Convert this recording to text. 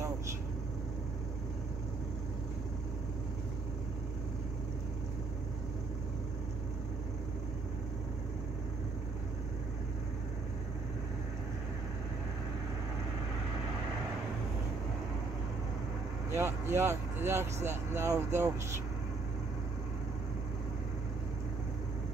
Dobrze. Ja chcę na autobus.